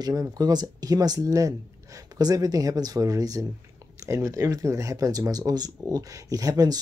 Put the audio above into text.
Remember, because he must learn, because everything happens for a reason, and with everything that happens, you must also, it happens.